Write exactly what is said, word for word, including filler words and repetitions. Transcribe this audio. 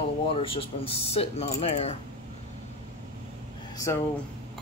All the water's just been sitting on there. So.